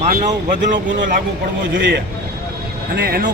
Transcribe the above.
માનવ વધનો ગુનો લાગુ પડવો જોઈએ અને એનો.